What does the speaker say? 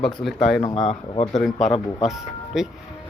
Bags ulit tayo ng orderin para bukas. Okay?